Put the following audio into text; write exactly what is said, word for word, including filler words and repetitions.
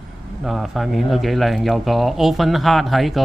嗱，塊面都幾靚，有個 open heart 喺個。